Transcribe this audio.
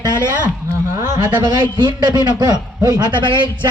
आल्या. हा हा. आता बघा, एक तीन डबी नको. होय. आता बघा, एक.